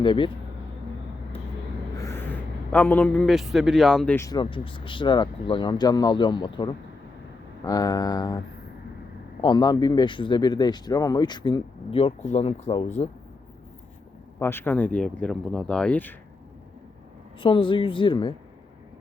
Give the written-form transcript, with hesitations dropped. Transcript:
Bir. Ben bunun 1500'de bir yağını değiştiriyorum. Çünkü sıkıştırarak kullanıyorum. Canını alıyorum motorun. Ondan 1500'de bir değiştiriyorum ama 3000 diyor kullanım kılavuzu. Başka ne diyebilirim buna dair? Son hızı 120.